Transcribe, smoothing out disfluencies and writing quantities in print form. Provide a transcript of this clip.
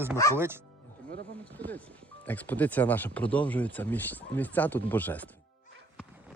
З Миколич. Ми робимо експедицію. Експедиція наша продовжується. Місця тут божественні.